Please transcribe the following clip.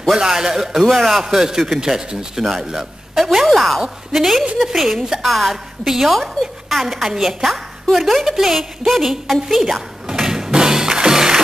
Well, Isla, who are our first two contestants tonight, love? Well, Lal, the names in the frames are Bjorn and Agnetha, who are going to play Benny and Frida.